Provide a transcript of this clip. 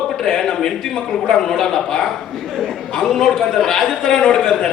ಹೋಗ್ಬಿಟ್ರೆ ನಮ್ಮ ಹೆಂಡತಿ ಮಕ್ಕಳು ಕೂಡ ಹಂಗೆ ನೋಡಲ್ಲಪ್ಪ, ಹಂಗ್ ನೋಡ್ಕೊಂತಾರೆ, ರಾಜ ಥರ ನೋಡ್ಕೊಂತಾರೆ.